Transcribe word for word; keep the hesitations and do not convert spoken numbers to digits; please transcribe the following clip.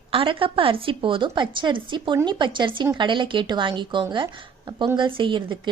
அரை கப் அரிசி போதும். பச்சரிசி, பொன்னி பச்சரிசின்னு கடையில் கேட்டு வாங்கிக்கோங்க பொங்கல் செய்யறதுக்கு.